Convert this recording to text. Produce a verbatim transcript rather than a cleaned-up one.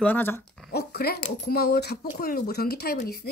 교환하자. 어, 그래? 어, 고마워. 자포 코일로 뭐 전기 타입은 있으?